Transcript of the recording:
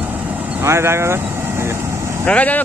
আমাদের ড্রাইভার কাকা যাই।